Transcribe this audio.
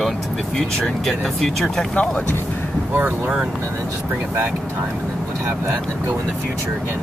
Go into the future and get the future technology. Or learn and then just bring it back in time and then would have that and then go in the future again.